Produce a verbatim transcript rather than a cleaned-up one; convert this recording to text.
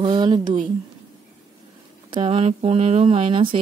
হয়ে গেল দুই, তার মানে পনেরো মাইনাস।